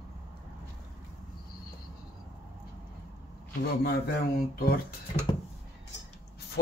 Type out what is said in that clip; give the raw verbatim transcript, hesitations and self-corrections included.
Vom avea un tort.